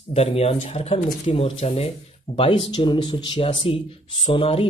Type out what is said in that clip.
दरमियान झारखंड मुक्ति मोर्चा ने 22 जून 1986 सोनारी